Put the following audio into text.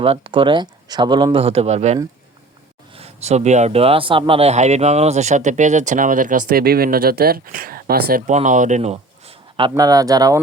করে স্বাবলম্বী হতে পারবেন। সো ভিউয়ার্স, আপনারা হাইব্রিড মাগুর মাছের সাথে পেয়ে যাচ্ছেন আমাদের কাছ থেকে বিভিন্ন জাতের মাছের পোনা ও রেণু। আপনারা যারা